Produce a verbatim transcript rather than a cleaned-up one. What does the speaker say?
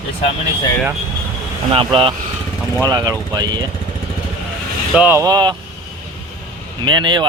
એ સામેની સાઈડ અને આપણા આ મોલ આગળ ઊભા છીએ. તો હવે મેન એ.